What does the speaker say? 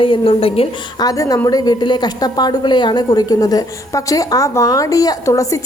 എന്നുണ്ടെങ്കിൽ അത് നമ്മുടെ വീട്ടിലെ കഷ്ടപ്പാടുകളെയാണ് കുറിക്കുന്നത്. പക്ഷേ ആ വാടിയ തുളസി